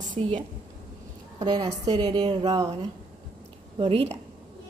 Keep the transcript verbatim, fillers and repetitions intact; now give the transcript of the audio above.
C ạ. Ở đây là xê đê đê rờ nhé. Grid ạ.